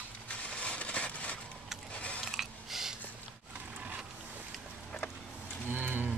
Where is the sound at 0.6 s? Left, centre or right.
Left.